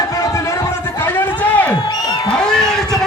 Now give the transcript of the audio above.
ഒരു പുറത്ത് കൈയടിച്ച് കൈയടിച്ച്.